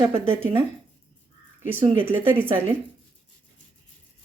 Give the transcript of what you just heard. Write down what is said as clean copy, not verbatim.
अशा पद्धतीनं किसून घेतले तरी चालेल.